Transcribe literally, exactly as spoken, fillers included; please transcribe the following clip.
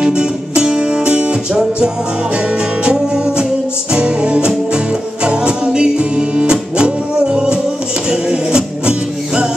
So darling, darling, stand by me. Oh, stand.